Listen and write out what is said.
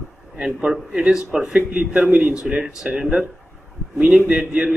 And it is perfectly thermally insulated cylinder, meaning that there